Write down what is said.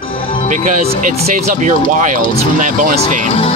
Because it saves up your wilds from that bonus game.